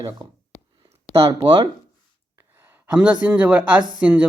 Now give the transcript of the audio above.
এরকম। তারপর হামজা সিন জবর আস, সিন।